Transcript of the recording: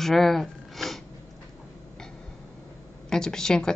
Уже эту печеньку.